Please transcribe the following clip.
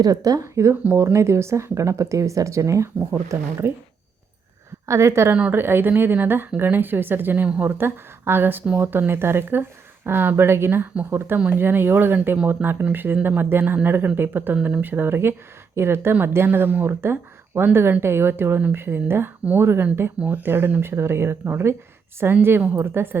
ಇರುತ್ತೆ. ಇದು ಮೂರನೇ ದಿವಸ ಗಣಪತಿ ವಿಸರ್ಜನೆಯ ಮುಹೂರ್ತ ನೋಡ್ರಿ. ಅದೇ ಥರ ನೋಡ್ರಿ, ಐದನೇ ದಿನದ ಗಣೇಶ ವಿಸರ್ಜನೆ ಮುಹೂರ್ತ ಆಗಸ್ಟ್ 31ನೇ ತಾರೀಕು ಬೆಳಗಿನ ಮುಹೂರ್ತ ಮುಂಜಾನೆ 7 ಗಂಟೆ 34 ನಿಮಿಷದಿಂದ ಮಧ್ಯಾಹ್ನ 12 ಗಂಟೆ 21 ನಿಮಿಷದವರೆಗೆ ಇರುತ್ತೆ. ಮಧ್ಯಾಹ್ನದ ಮುಹೂರ್ತ 1 ಗಂಟೆ 57 ನಿಮಿಷದಿಂದ 3 ಗಂಟೆ 32 ನಿಮಿಷದವರೆಗೆ ಇರುತ್ತೆ ನೋಡ್ರಿ. ಸಂಜೆ ಮುಹೂರ್ತ.